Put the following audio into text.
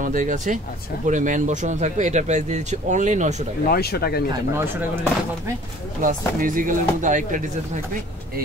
আমাদের কাছে। উপরে ম্যান বসানো থাকবে। এটা প্রাইস দিয়ে দিচ্ছি অনলি 900 টাকা। 900 টাকা নিতে পারবে। 900 টাকা করে নিতে পারবে। প্লাস মিউজিক্যালের মধ্যে আরেকটা ডিজাইন থাকবে। এই।